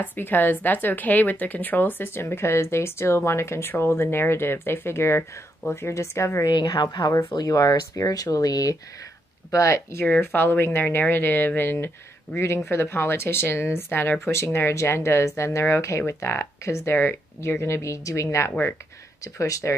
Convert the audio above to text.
That's because that's okay with the control system, because they still want to control the narrative. They figure, well, if you're discovering how powerful you are spiritually, but you're following their narrative and rooting for the politicians that are pushing their agendas, then they're okay with that, because you're going to be doing that work to push their